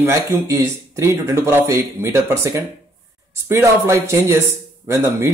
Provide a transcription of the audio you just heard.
Vacuum is 3 into 10 to the power of 8 meter per second. Speed of light changes when the